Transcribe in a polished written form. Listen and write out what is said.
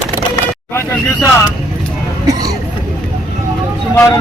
ಇವತ್ತಿನ ದಿವಸ ಸುಮಾರು.